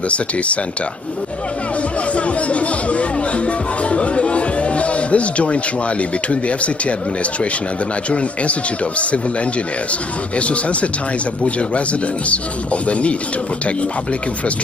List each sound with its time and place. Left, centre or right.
2.1 s speech: left
8.1 s speech: left
10.3 s speech: left
12.8 s speech: left